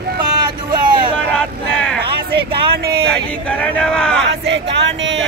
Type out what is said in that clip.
පාදුව ඉවරත් නෑ. මාසේ ගානේ වැඩි කරනවා. මාසේ ගානේ.